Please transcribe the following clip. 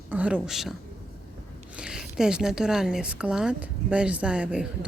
Груша. Теж натуральний склад, без зайвих.